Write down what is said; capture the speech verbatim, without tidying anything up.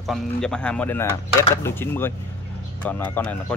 Con Yamaha model là ét vê chín mươi, còn con này là con.